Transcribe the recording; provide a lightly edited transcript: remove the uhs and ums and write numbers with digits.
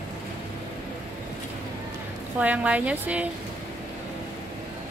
Kalau yang lainnya sih.